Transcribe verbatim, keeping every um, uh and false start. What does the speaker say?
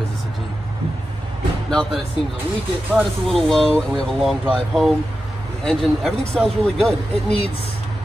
Is this a Jeep? Not that it seems to leak it, but it's a little low and we have a long drive home. The engine, everything sounds really good. It needs